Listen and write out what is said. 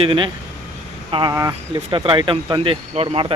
ಇದ್ದೀನಿ. ಲಿಫ್ಟ್ ಹತ್ರ ಐಟಮ್ ತಂದು ಲೋಡ್ ಮಾಡ್ತಾ.